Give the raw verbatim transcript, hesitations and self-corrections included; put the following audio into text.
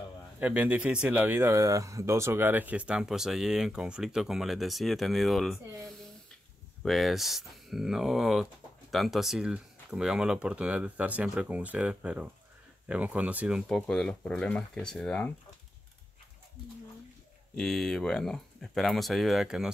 Es bien difícil la vida, ¿verdad? Dos hogares que están pues allí en conflicto, como les decía, he tenido, pues, no tanto así como digamos la oportunidad de estar siempre con ustedes, pero hemos conocido un poco de los problemas que se dan. Y bueno, esperamos ahí, ¿verdad? Que no